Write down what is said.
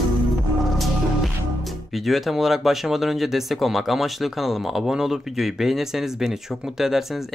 Videoya tam olarak başlamadan önce destek olmak amaçlı kanalıma abone olup videoyu beğenirseniz beni çok mutlu edersiniz.